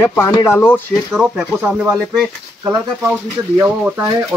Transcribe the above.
पानी डालो, शेक करो, फेंको सामने वाले पे। कलर का पाउच नीचे दिया हुआ होता है।